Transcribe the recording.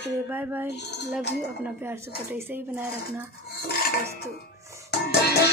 Bye bye, love you. अपना प्यार support ऐसे ही बनाए रखना दोस्तों।